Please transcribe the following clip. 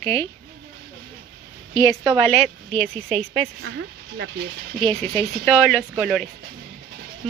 Ok. Y esto vale 16 pesos. Ajá, la pieza. 16 y todos los colores.